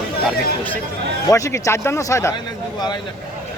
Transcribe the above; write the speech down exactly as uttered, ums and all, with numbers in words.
Target করছে। বয়সে কি চার দাঁত না ছয় দাঁত?